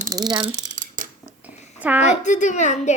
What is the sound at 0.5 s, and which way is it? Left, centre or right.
Mechanisms, right.